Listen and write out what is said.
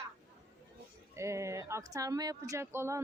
Aktarma yapacak olan.